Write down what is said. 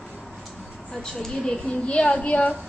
अच्छा, ये देखें, ये आ गया।